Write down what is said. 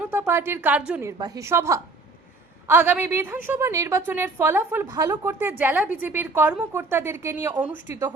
জনতা পার্টির কার্যনির্বাহী সভা। আগামী বিধানসভা নির্বাচনের ফলাফল ভালো করতে জেলা বিজেপির কর্মকর্তাদেরকে নিয়ে অনুষ্ঠিত।